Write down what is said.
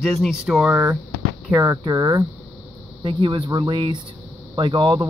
Disney Store character. I think he was released like all the